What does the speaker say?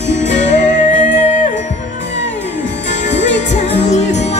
You play, return with.